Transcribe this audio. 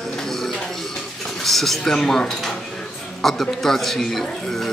Система адаптації.